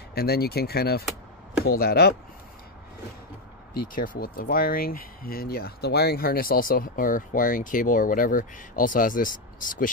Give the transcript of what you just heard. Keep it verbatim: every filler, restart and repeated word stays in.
And then you can kind of pull that up. Be careful with the wiring. And yeah, the wiring harness also, or wiring cable or whatever, also has this squishy.